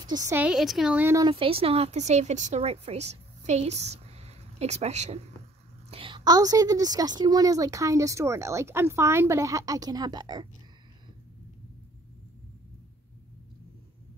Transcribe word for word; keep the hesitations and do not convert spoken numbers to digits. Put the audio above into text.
To say it's gonna land on a face, and I'll have to say if it's the right face face expression. I'll say the disgusted one is like kinda sorta. Like I'm fine, but I ha I can have better.